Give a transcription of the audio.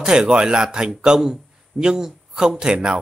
Thể gọi là thành công, nhưng không thể nào.